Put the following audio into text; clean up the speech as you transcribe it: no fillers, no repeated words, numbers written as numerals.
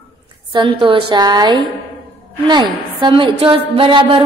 સંતોષાય નહીં. જો બરાબર.